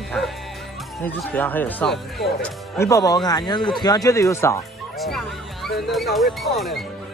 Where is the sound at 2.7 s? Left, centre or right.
Centre.